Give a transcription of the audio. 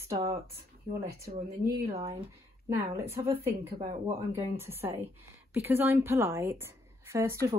Start your letter on the new line. Now let's have a think about what I'm going to say. Because I'm polite, first of